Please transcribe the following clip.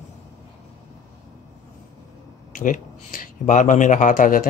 Okay, बार बार मेरा हाथ आ जाता है।